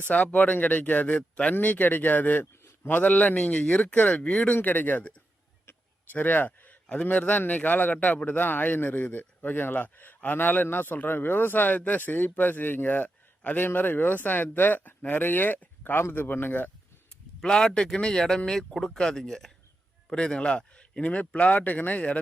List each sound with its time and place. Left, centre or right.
0.0 s speech: left
4.5 s speech: left
17.4 s speech: centre; by 22.2 s left